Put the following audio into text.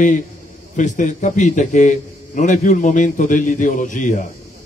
Capite che non è più il momento dell'ideologia.